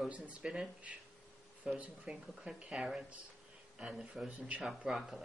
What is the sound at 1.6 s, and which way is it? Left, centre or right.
Speech, right.